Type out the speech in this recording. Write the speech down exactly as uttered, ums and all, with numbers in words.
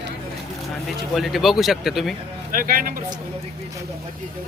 कांद्याची क्वालिटी बघू शकता तुम्ही. काय नंबर?